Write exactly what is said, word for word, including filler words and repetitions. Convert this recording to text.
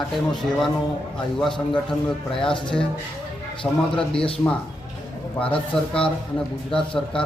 માટેનો સેવાનો આ યુવા સંગઠનનો એક પ્રયાસ છે. સમગ્ર દેશમાં ભારત સરકાર અને ગુજરાત સરકાર.